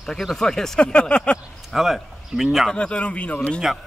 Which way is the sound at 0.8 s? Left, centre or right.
Centre.